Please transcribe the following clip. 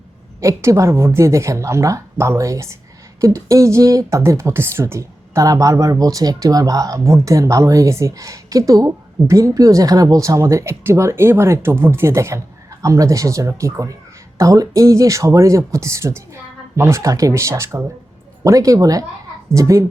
একটিবার ভোট দিয়ে দেখেন আমরা ভালো হয়ে গেছি। কিন্তু এই যে তাদের প্রতিশ্রুতি, তারা বারবার বলছে একটিবার ভোট দেন ভালো হয়ে গেছি, কিন্তু বিএনপিও যেখানে বলছে আমাদের একটিবার এইবার একটু ভোট দিয়ে দেখেন আমরা দেশের জন্য কি করি। তাহলে এই যে সবারই যে প্রতিশ্রুতি, মানুষ কাকে বিশ্বাস করবে? অনেকেই বলে যে বিএনপি।